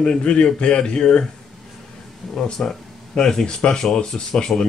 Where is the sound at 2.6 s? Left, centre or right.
Left.